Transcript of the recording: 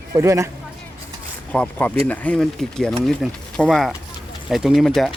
ไปด้วยนะ ขอบดินอ่ะให้มันเกลี่ยๆลงนิดนึงเพราะว่าไอ้ตรงนี้มันจะ